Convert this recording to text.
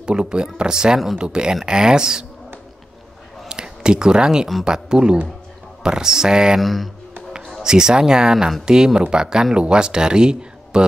10% untuk PNS dikurangi 40%. Sisanya nanti merupakan luas dari